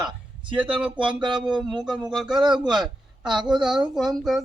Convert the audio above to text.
ખેતરમાં કોમ કરાવો, મોકલ મોકલ કરે કોઈ. આખો તારું કોમ કર.